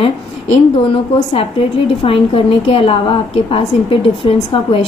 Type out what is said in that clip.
इन दोनों को separately define करने के अलावा आपके पास इन पे डिफरेंस का क्वेश्चन।